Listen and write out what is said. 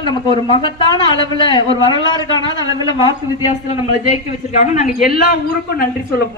நமக்கு ஒரு மகத்தான அளவுல, ஒரு வரலாறு காணாத அளவுல வாக்கு வித்தியாசத்துல நம்மளை ஜெயிக்க வச்சிருக்காங்க. நாங்க எல்லா ஊருக்கும் நன்றி சொல்ல.